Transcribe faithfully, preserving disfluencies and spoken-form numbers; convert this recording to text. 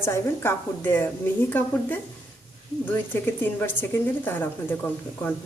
চাইবেন কাপড় দিয়ে, মিহি কাপড় দিয়ে দুই থেকে তিনবার সেকেন্ড দিলে তাহলে আপনাদের কর্নফ্লেক্স।